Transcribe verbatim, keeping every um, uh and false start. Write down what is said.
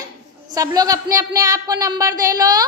सब लोग अपने अपने आप को नंबर दे लो।